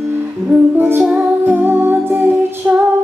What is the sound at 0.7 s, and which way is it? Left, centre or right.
Music, right.